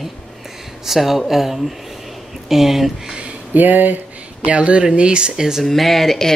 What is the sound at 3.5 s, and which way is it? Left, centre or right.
Speech, right.